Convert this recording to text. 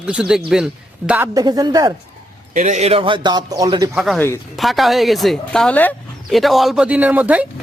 কিছু দেখবেন। দাঁত দেখেছেন তার? এটা ভাই দাঁত অলরেডি ফাঁকা হয়ে গেছে। ফাঁকা হয়ে গেছে, তাহলে এটা অল্প দিনের মধ্যেই।